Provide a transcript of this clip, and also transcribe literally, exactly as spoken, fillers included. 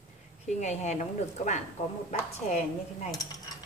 Khi ngày hè nóng nực các bạn có một bát chè như thế này.